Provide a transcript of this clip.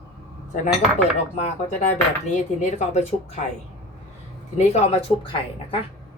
จากนั้นก็เปิดออกมาก็จะได้แบบนี้ ทีนี้ก็เอาไปชุบไข่ ทีนี้ก็เอามาชุบไข่นะคะ